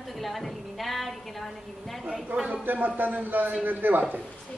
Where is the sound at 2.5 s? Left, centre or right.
Right.